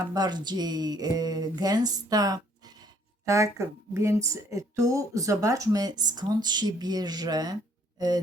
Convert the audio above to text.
Bardziej gęsta. Tak, więc tu zobaczmy, skąd się bierze.